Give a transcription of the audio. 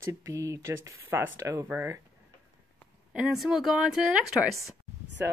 To be just fussed over. And then soon we'll go on to the next horse. So.